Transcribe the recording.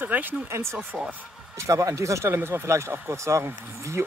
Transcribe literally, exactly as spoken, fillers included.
Rechnung and so forth. Ich glaube, an dieser Stelle müssen wir vielleicht auch kurz sagen, wie